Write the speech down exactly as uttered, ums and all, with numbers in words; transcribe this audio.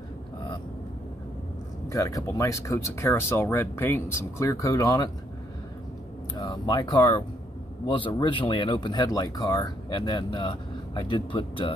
Uh, got a couple nice coats of carousel red paint and some clear coat on it. Uh, my car was originally an open headlight car, and then uh, I did put uh,